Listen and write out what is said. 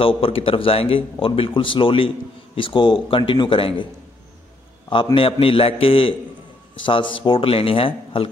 ऊपर की तरफ जाएंगे और बिल्कुल स्लोली इसको कंटिन्यू करेंगे। आपने अपनी लेग के साथ सपोर्ट लेनी है।